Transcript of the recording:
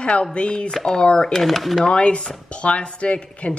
How these are in nice plastic containers.